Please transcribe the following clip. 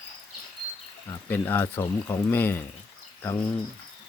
เป็นอาสมของแม่ทั้ง